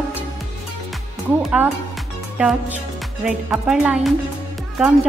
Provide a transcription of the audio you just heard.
Go up, touch, red upper line, come down.